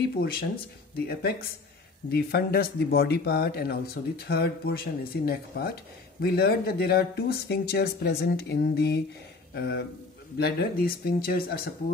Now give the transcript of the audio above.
Portions, the apex, the fundus, the body part, and also the third portion is the neck part. We learned that there are two sphincters present in the bladder. These sphincters are supposed